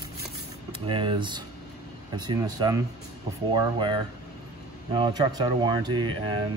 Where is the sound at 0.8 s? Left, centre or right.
Centre.